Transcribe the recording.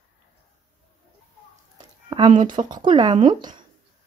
عمود فوق كل عمود.